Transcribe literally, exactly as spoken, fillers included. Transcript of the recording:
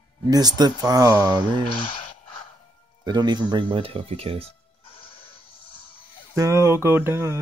Missed the oh man. They don't even bring my Togekiss. No, go die.